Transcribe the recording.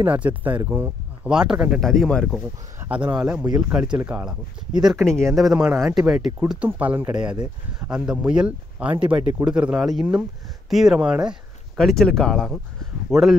நார்ச்சத்து தான் இருக்கும், வாட்டர் கண்டென்ட் அதிகமாக இருக்கும். அதனால் முயல் கழிச்சலுக்கு ஆளாகும். இதற்கு நீங்கள் எந்த விதமான ஆன்டிபயோட்டிக் கொடுத்தும் பலன் கிடையாது. அந்த முயல் ஆன்டிபயோட்டிக் கொடுக்கறதுனால இன்னும் தீவிரமான கழிச்சலுக்கு ஆளாகும். உடலில்.